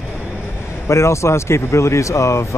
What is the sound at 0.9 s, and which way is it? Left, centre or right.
Speech, left.